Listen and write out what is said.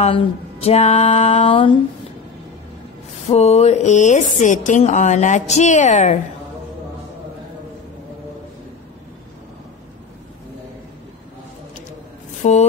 Come down. 4 is sitting on a chair. 4.